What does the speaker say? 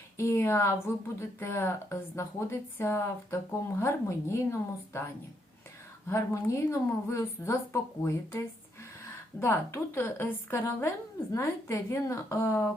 І ви будете знаходитися в такому гармонійному стані. Гармонійному ви заспокоїтесь. Да, тут з королем, знаєте, він.